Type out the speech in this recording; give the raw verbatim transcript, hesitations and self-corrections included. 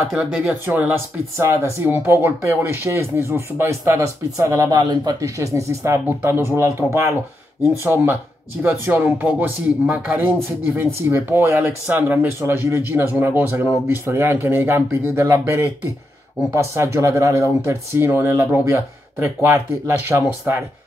La deviazione, la spizzata, sì, un po' colpevole Szczesny, su, su, è stata spizzata la palla, infatti Szczesny si stava buttando sull'altro palo, insomma, situazione un po' così, ma carenze difensive. Poi Alex Sandro ha messo la ciliegina su una cosa che non ho visto neanche nei campi della Beretti, un passaggio laterale da un terzino nella propria tre quarti, lasciamo stare.